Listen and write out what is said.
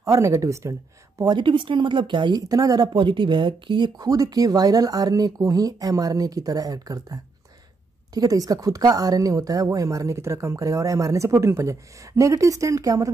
और negative strand. Positive strand मतलब क्या है, ये इतना ज़्यादा पॉजिटिव है कि ये खुद के वायरल आरएनए को ही एमआरएनए की तरह एक्ट करता है, ठीक है। तो इसका खुद का आरएनए होता है वो एमआरएनए की तरह काम करेगा और एमआरएनए से प्रोटीन बन जाए। नेगेटिव स्ट्रैंड क्या मतलब?